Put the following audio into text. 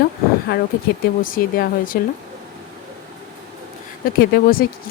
আর ওকে খেতে বসিয়ে দেওয়া হয়েছিল। তো খেতে বসে কী